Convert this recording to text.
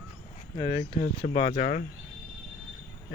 আর একটা হচ্ছে বাজার।